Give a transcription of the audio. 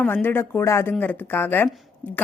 வந்துடக்கூடாதுங்கிறதுக்காக.